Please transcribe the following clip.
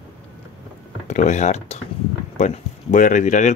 Pero es harto. Bueno, voy a retirar el